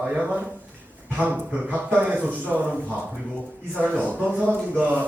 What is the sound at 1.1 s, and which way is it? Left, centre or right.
Speech, right.